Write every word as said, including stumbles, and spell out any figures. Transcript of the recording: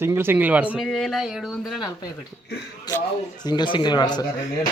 Single single words. తొమ్మిది వేల ఏడు వందల నలభై ఒకటి. Single single words.